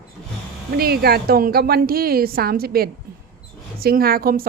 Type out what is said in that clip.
มื้อนี้ก็ตรงกับวันที่ 31 สิงหาคม